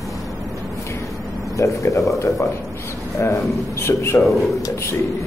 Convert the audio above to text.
Let's forget about that part. So let's see.